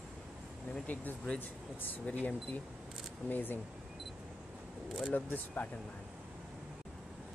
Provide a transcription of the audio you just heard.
Let me take this bridge. It's very empty. Amazing. Oh, I love this pattern, man.